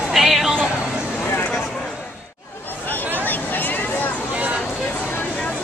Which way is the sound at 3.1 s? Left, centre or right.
Left.